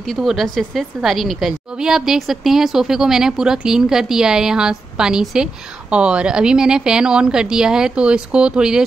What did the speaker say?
थी तो वो डस्ट इससे सारी निकल। तो अभी आप देख सकते हैं सोफे को मैंने पूरा क्लीन कर दिया है यहाँ पानी से, और अभी मैंने फ़ैन ऑन कर दिया है तो इसको थोड़ी देर।